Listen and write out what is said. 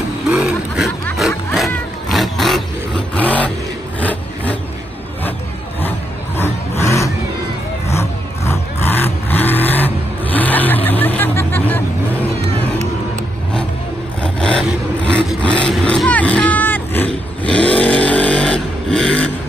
Come on, Todd.